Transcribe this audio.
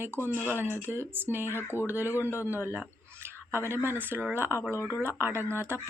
കൊന്നുകളഞ്ഞത് സ്നേഹക്കൂടുതൽ കൊണ്ടൊന്നുമല്ല, അവന്റെ മനസ്സിലുള്ള അവളോടുള്ള അടങ്ങാത്ത.